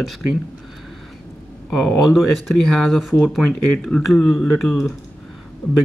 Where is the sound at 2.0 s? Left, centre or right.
Centre.